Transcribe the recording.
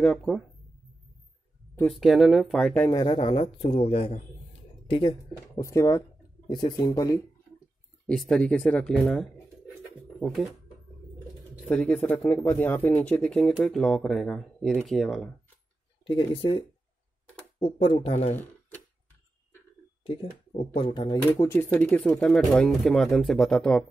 आपका, तो स्कैनर में 5 टाइम एरर आना शुरू हो जाएगा, ठीक है। उसके बाद इसे सिंपली इस तरीके से रख लेना है, ओके। इस तरीके से रखने के बाद यहाँ पे नीचे देखेंगे तो एक लॉक रहेगा, ये देखिए ये वाला, ठीक है। इसे ऊपर उठाना है, ठीक है, ऊपर उठाना है। ये कुछ इस तरीके से होता है, मैं ड्राइंग के माध्यम से बताता हूँ आपको।